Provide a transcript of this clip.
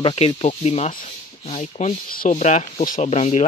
Aquele pouco de massa. Aí quando sobrar, for sobrando de lá.